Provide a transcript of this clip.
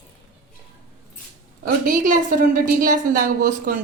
ఒక tea glass, 2 tea గ్లాసులు దాకా పోసుకోండి.